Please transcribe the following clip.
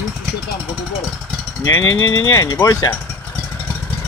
Ключ еще там, за бугором. Не-не-не-не-не, не бойся.